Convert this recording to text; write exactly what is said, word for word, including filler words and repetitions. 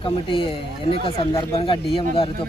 Committee ఎన్నిక సందర్భంగా DM గారితో.